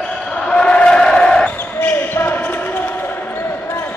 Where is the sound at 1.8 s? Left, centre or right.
Left.